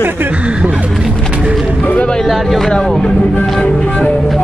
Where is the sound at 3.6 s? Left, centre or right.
Left.